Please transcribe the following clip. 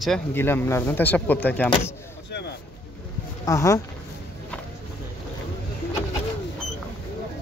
Gilamlardan tashlab qo'yibdi akamiz. Aha.